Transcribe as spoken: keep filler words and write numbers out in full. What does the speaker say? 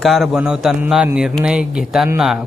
सरकार बनवताना, निर्णय घेताना.